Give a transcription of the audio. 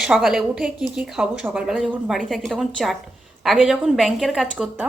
সকালে উঠে কি কি খাবো, সকালবেলা যখন বাড়ি থাকি তখন চাট। আগে যখন ব্যাংকের কাজ করতাম।